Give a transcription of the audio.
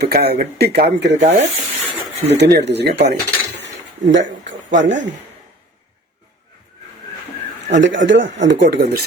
இப்போ வெட்டி காமிக்கிறதுக்காக இந்த துணி எடுத்து வச்சுருக்கேன். பாருங்க, இந்த பாருங்க, அந்த அதெல்லாம் அந்த கோட்டுக்கு வந்துருச்சு.